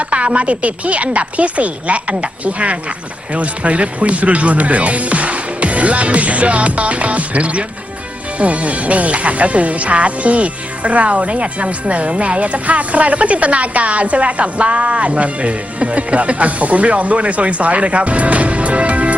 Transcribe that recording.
ตามมาติดๆที่อันดับที่ 4 และอันดับที่ 5 ค่ะ 헤어스타일에 포인트를 주었는데요. 댄디한 นี่แหละค่ะก็คือชาร์ตที่เราได้อยากจะนำเสนอแม้อยากจะพาใครแล้วก็จินตนาการใช่ไหมกลับบ้าน นั่นเองนะครับอ่ะขอบคุณพี่ออมด้วยในโซอินไซด์นะครับ